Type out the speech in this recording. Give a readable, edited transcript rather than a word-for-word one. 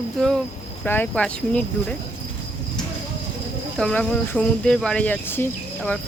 সমুদ্র প্রায় 5 মিনিট দূরে। তো আমরা এখন সমুদ্রের পাড়ে যাচ্ছি। আবার।